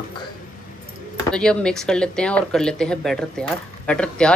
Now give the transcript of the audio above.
तो जी अब मिक्स कर लेते हैं और कर लेते हैं बैटर तैयार। बैटर तैयार।